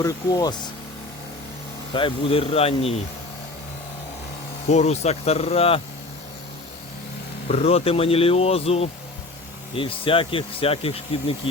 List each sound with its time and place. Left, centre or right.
0.0 s speech: centre
1.9 s speech: left
4.7 s speech: left
7.4 s speech: left